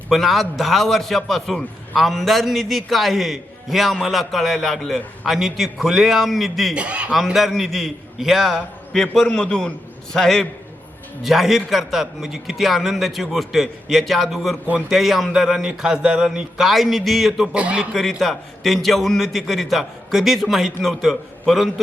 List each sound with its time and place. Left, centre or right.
0.1 s a man's voice: centre
6.7 s speech: right
7.3 s a man's voice: centre
17.5 s a man's voice: centre
18.2 s a man's voice: centre